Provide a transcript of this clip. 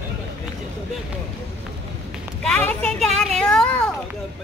कहाँ से जा रहे हो?